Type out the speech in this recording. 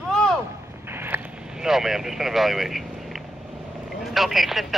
No, ma'am, just an evaluation. Okay, just